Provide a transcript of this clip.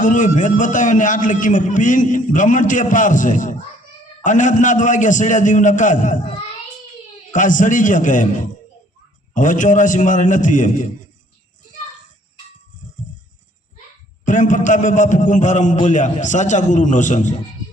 ગુરુએ ભેદ બતાવ્યો ને આટલે કિંમત પીન બ્રહ્મણથી પાર છે. અનહદનાદ વાગ્યા સડ્યા જીવના કાજ કાજ સડી ગયા કે એમ. હવે 84 મારે નથી એમ. પ્રેમ પ્રતાપે બાપુ કુંભારમ બોલ્યા, સાચા ગુરુનો સંગ.